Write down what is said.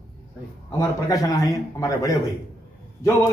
हमारा प्रकाश हैं, हमारे बड़े भाई जो।